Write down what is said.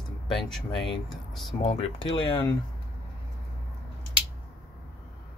Benchmade small Griptilian.